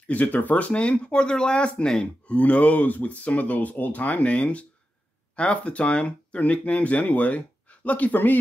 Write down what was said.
Is it their first name or their last name? Who knows with some of those old-time names? Half the time, they're nicknames anyway. Lucky for me,